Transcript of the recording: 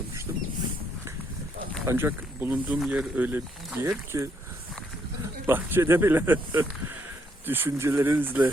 Ancak bulunduğum yer öyle bir yer ki bahçede bile düşüncelerinizle.